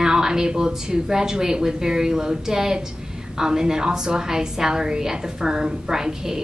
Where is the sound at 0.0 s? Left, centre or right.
Centre.